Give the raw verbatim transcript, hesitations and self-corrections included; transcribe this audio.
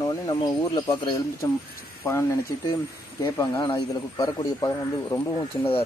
உடனே நம்ம ஊரில் பார்க்குற எலுமிச்சம் பழம்னு நினச்சிட்டு கேட்பாங்க. ஆனால் இதில் வரக்கூடிய பழம் வந்து ரொம்பவும் சின்னதாக.